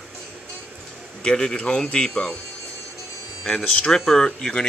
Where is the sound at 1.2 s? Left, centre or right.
Centre.